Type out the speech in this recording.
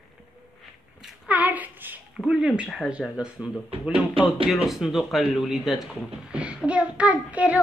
ما عرفتش. قول لهم شي حاجة على الصندوق، قول لهم بقاو ديروا الصندوق لوليداتكم. بقاو ديروا.